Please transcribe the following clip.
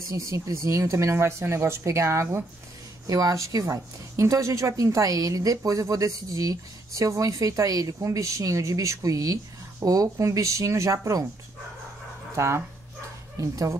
Assim, simplesinho, também não vai ser um negócio de pegar água. Eu acho que vai. Então, a gente vai pintar ele, depois eu vou decidir se eu vou enfeitar ele com um bichinho de biscuit ou com um bichinho já pronto, tá? Então, eu vou